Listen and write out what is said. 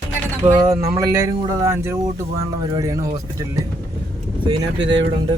ഇപ്പോൾ നമ്മളെല്ലാവരും കൂടെ അഞ്ചരക്കോട്ട് പോകാനുള്ള പരിപാടിയാണ് ഹോസ്പിറ്റലിൽ. സൈനാപ്പ് ഇതേ ഇവിടെ ഉണ്ട്.